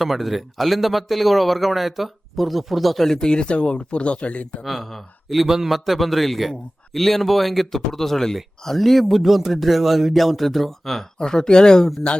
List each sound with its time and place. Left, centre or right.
0.0 s speech: centre; by 4.4 s left
4.6 s speech: centre
11.2 s speech: centre